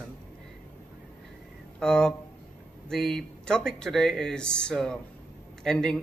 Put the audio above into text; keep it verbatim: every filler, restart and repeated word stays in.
Uh, the topic today is uh, ending.